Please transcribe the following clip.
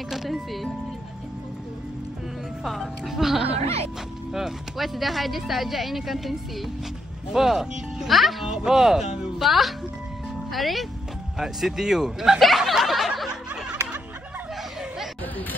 Accountancy? Four. Alright. What's the hardest subject in accountancy? Four. Huh? Four. Four. Harith? CTU.